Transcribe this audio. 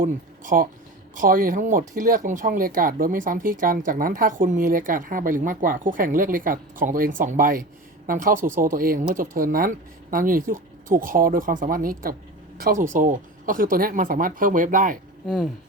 คุณ call unit ทั้งหมดที่เลือกลงช่อง rear guard โดยไม่ซ้ำที่กัน จากนั้นถ้าคุณมี rear guard 5ใบหรือมากกว่า คู่แข่งเลือก rear guard ของตัวเอง2ใบนำเข้าสู่ soul ตัวเอง เมื่อจบ turn นั้นนำ unit ที่ถูก call โดยความสามารถนี้กลับเข้าสู่ soul ก็คือตัวเนี้ยมันสามารถเพิ่ม wave ได้ อืม